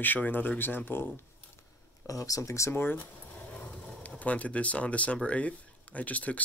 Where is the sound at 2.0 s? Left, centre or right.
Left.